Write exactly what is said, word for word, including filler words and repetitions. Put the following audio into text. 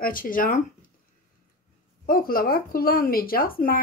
Açacağım. Oklava kullanmayacağız.